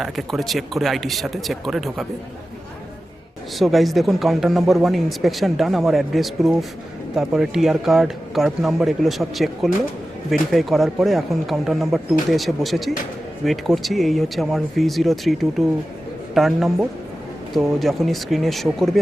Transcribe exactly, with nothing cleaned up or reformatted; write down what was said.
এক এক করে চেক করে আইডির সাথে চেক করে ঢোকাবে। সো গাইজ, দেখুন, counter number one inspection done. আমার অ্যাড্রেস প্রুফ, তারপরে TR card, carp number, এগুলো সব চেক করলো। ভেরিফাই করার পরে এখন কাউন্টার নাম্বার টুতে এসে বসেছি, ওয়েট করছি। এই হচ্ছে আমার V zero three two two turn number. তো যখনই স্ক্রিনে শো করবে।